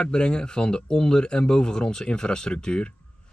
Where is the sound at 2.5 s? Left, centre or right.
Left.